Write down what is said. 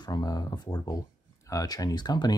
From an affordable Chinese company.